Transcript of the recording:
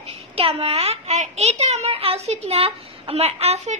Camera. আর এটা আমার outfit না, আমার আউটফিট।